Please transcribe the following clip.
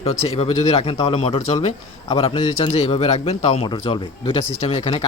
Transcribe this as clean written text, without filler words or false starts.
হচ্ছে এভাবে যদি রাখেন তাহলে মোটর চলবে, আবার আপনি যদি চান যে এভাবে রাখবেন তাও মোটর চলবে। দুইটা সিস্টেমে এখানে।